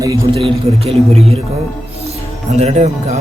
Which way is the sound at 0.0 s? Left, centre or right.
Centre.